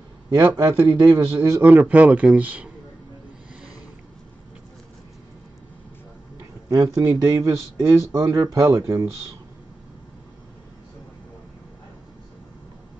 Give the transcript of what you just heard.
Yep, Anthony Davis is under Pelicans. Anthony Davis is under Pelicans.